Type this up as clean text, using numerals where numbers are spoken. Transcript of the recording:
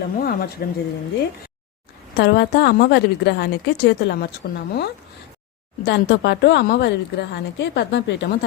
అమర్చడం జరిగింది. తర్వాత అమ్మవారి విగ్రహానికి చేతులు అమర్చుకున్నాము. దాంతోపాటు అమ్మవారి విగ్రహానికి పద్మపీఠము.